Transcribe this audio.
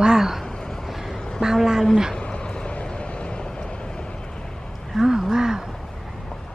Wow, bao la luôn nè. Oh, wow.